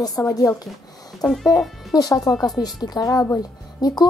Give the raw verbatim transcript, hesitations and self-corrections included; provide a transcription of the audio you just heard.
Самоделки. Там теперь не шаттл, а космический корабль, не клон.